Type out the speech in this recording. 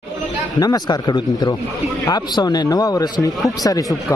નમસ્કાર ખેડૂત મિત્રો, આપ સૌને નવા વર્ષની ખૂબ સારી શુભકામનાઓ.